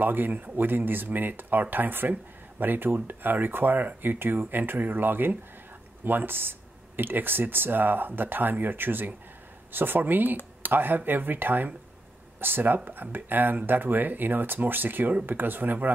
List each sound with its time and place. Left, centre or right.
0.0 s speech: right